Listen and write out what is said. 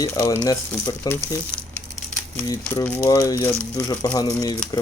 Але не супер тонкий. Відкриваю, я дуже погано вмію відкривати.